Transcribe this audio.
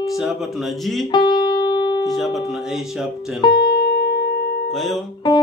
Kisha hapa tuna G, kisha hapa tuna A sharp tena. Kwa hiyo.